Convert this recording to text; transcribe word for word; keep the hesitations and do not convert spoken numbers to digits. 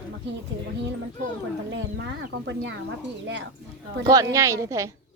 มักฮีถือมักฮีแล้วมันโผล่เพิ่นเพิ่นแล่นมาของเพิ่นย่างมาพี่แล้วเพิ่น ก้อนใหญ่แท้